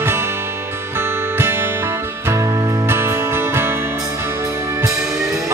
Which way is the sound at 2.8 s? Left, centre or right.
Right.